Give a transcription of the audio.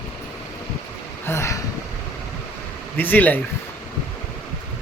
Busy life.